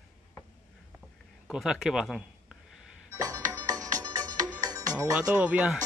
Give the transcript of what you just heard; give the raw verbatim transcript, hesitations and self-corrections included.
Cosas que pasan. Watopia.